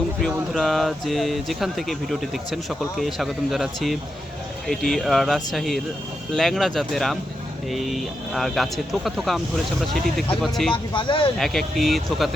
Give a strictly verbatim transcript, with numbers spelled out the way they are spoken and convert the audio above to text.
প্রিয় বন্ধুরা, যে যেখান থেকে ভিডিওটি দেখছেন সকলকে স্বাগতম জানাচ্ছি। এটি আহ, রাজশাহীর ল্যাংড়া জাতের আম। এই আহ, গাছে থোকা থোকা আম ধরেছে, আমরা সেটি দেখতে পাচ্ছি। এক একটি থোকাতে।